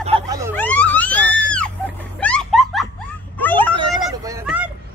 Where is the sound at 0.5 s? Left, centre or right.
Centre.